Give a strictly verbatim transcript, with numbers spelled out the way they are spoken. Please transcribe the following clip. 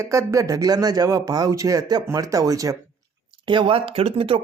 એકાદ બે ઢગલાના જ આવા ભાવ છે તે મળતા હોય છે. એ વાત ખેડૂત મિત્રો.